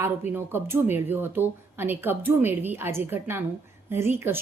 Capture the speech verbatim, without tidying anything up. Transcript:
આરોપીનો કબજો મેળવ્યો હતો અને કબજો મેળવી આજે ઘટનાનું રિકન્સ્ટ્રક્શન.